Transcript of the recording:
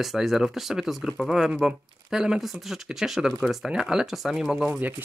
slicerów. Też sobie to zgrupowałem, bo te elementy są troszeczkę cięższe do wykorzystania, ale czasami mogą w jakiś